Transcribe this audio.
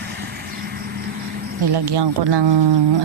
Nilagyan ko ng